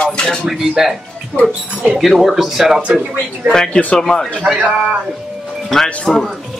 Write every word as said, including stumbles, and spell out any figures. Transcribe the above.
I'll definitely be back. Get the workers a shout out too. Thank you so much. Nice food.